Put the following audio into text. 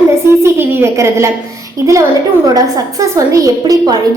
இந்த சிசிடிவி வைக்கிறதுல இதில் வந்துட்டு உங்களோட சக்ஸஸ் வந்து எப்படி இது.